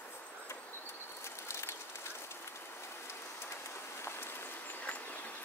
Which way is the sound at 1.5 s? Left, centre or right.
Left.